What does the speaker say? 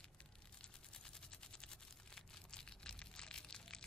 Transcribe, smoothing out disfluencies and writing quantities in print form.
(no speech)